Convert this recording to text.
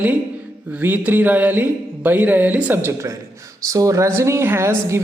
V3 రాయాలి, by రాయాలి, subject రాయాలి. So Rajani has given.